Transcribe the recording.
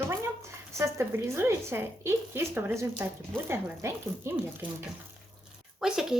Все стабілізується і тісто в результаті буде гладеньким і м'якеньким. Ось який.